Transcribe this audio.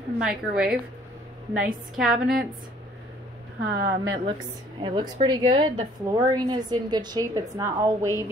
Microwave, nice cabinets. It looks pretty good. The flooring is in good shape. It's not all wavy.